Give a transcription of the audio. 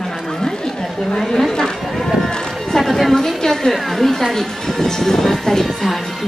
様の前にやってまいりました。さあ、とても元気よく歩いたり走り回ったり、さあ。